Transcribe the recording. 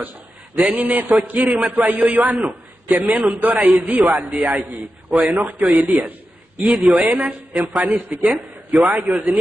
Δεν είναι το κήρυγμα του Αγίου Ιωάννου. Και μένουν τώρα οι δύο άλλοι Άγιοι, ο Ενώχ και ο Ηλίας. Ήδη ο ένας εμφανίστηκε και ο Άγιος.